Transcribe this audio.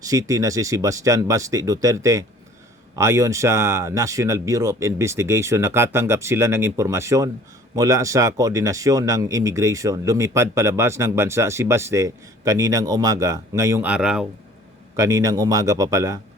City na si Sebastian Baste Duterte. Ayon sa National Bureau of Investigation, nakatanggap sila ng impormasyon mula sa koordinasyon ng immigration. Lumipad palabas ng bansa si Baste kaninang umaga ngayong araw. Kaninang umaga pa pala.